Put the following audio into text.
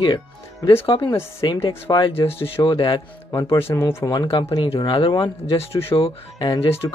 Here, I'm just copying the same text file just to show that one person moved from one company to another one, just to show and just to